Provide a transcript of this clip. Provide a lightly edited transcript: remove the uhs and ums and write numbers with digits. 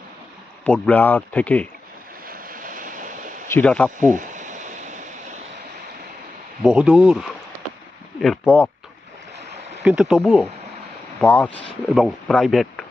Port Blair থেকে চিড়াটাপ্পু বহুদূর এর পথ, কিন্তু তবুও বাস এবং প্রাইভেট।